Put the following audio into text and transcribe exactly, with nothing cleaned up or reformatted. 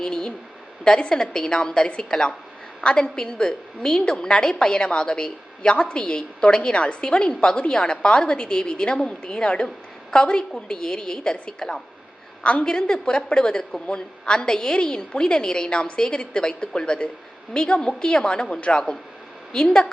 மேனியின் தரிசனத்தை நாம் தரிசிக்கலாம். அதன் பின்பு மீண்டும் நடைப்பயணமாகவே யாத்திரையை தொடங்கினால் சிவனின் பகுதியான பார்வதி தேவி தினமும் நீராடும் கௌரிக்குண்டு ஏரியை தரிசிக்கலாம். அங்கிருந்து புறப்படுவதற்கு முன் அந்த ஏரியின் புனித நீரை நாம் சேகரித்து வைத்துக் கொள்வது மிக முக்கியமான ஒன்றாகும். இந்த.